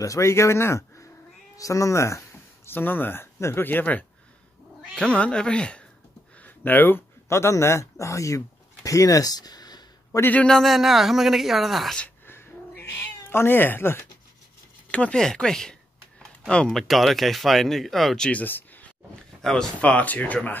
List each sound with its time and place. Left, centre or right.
0.0 s speech: left; by 5.9 s centre
6.4 s speech: left
10.4 s speech: centre
12.3 s dog: left
13.3 s speech: left
14.9 s speech: centre
16.2 s a sound: centre
16.6 s speech: centre
18.3 s a sound: left
19.4 s speech: centre
19.8 s speech: centre